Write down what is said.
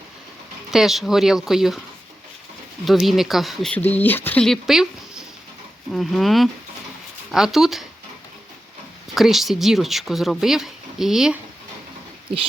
Теж горілкою до віника сюди її приліпив. Угу. А тут в кришці дірочку зробив і.